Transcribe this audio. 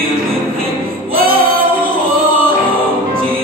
With him. Whoa, whoa.